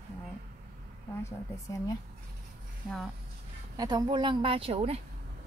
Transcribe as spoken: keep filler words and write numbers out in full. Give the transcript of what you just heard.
Đấy. Các bác cho thể xem nhé. Đó. Hệ thống vô lăng ba chấu này.